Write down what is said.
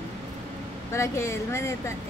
Para que el duende